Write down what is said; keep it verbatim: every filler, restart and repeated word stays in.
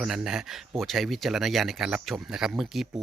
ท่านั้นนะฮะโปรดใช้วิจารณญาณในการรับชมนะครับ เมื่อกี้ปู่